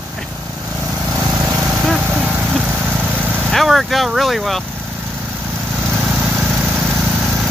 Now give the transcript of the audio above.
That worked out really well.